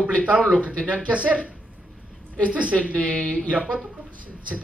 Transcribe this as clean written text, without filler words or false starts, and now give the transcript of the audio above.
Completaron lo que tenían que hacer. Este es el de Irapuato, creo que es el